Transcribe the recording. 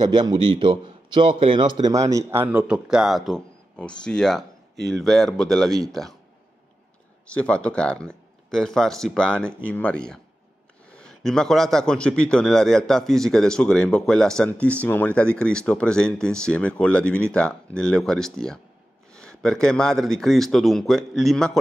Abbiamo udito, ciò che le nostre mani hanno toccato, ossia il Verbo della vita, si è fatto carne per farsi pane in Maria. L'Immacolata ha concepito nella realtà fisica del suo grembo quella santissima umanità di Cristo presente insieme con la divinità nell'Eucaristia. Perché madre di Cristo, dunque, l'Immacolata